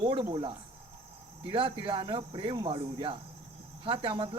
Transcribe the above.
गोड बोला, तिळा तिळानं प्रेम वाढवू द्या, हा त्यामधला.